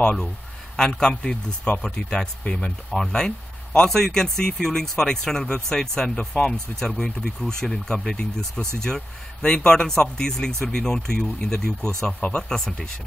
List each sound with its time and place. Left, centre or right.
0.0 s speech: left
2.9 s speech: centre
12.4 s speech: centre